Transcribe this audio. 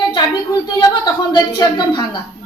চাবি খুলতে যাবো তখন দেখছি একদম ভাঙা।